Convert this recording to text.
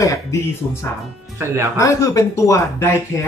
8D03 ใช่แล้วครับ นั่นก็คือเป็นตัว die-cast.